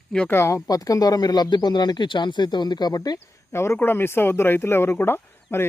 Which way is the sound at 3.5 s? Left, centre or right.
Left.